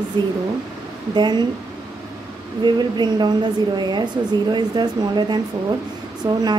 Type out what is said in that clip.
0, then we will bring down the 0 here. So 0 is the smaller than 4. So